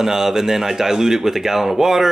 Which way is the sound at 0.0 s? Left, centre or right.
Centre.